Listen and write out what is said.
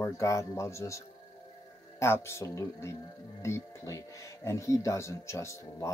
God loves us absolutely deeply, and He doesn't just love.